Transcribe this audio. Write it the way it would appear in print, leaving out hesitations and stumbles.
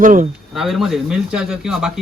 रावेरमध्ये mail charger किंवा बाकी.